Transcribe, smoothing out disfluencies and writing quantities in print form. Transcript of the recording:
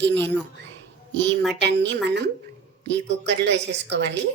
నేను ఈ మటన్ని మనం ఈ కుక్కర్లో వేసేసుకోవాలి.